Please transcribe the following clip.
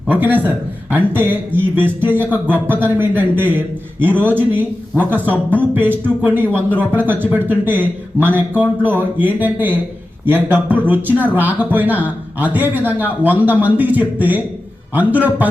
ఓకేనా సార్? అంటే ఈ వెస్టేజ్ యొక్క గొప్పతనం ఏంటంటే, ఈ రోజుని ఒక సబ్బు పేస్టు కొని 100 రూపాయలు ఖర్చు పెడుతుంటే మన అకౌంట్లో ఏంటంటే డబ్బులు వచ్చినా రాకపోయినా అదే విధంగా 100 మందికి చెప్తే అందులో 10